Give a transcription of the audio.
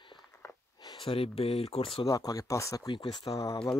Sarebbe il corso d'acqua che passa qui in questa vallata.